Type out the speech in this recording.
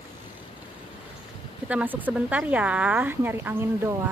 Kita masuk sebentar ya, nyari angin doang.